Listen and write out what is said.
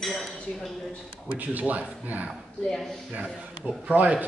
Up to 200. Which is left now. Yeah. Yeah. But prior to